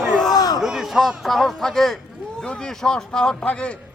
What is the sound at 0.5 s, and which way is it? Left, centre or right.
A man's voice, centre.